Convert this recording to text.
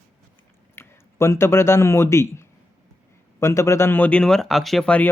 पंतप्रधान मोदींवर आक्षेपार्ह.